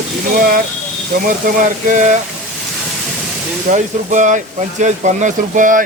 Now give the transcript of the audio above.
तीनवार समर्थ mark 40 रुपये, 45, 50 रुपये.